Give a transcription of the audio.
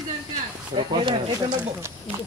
এই ফ্রেম রাখবো।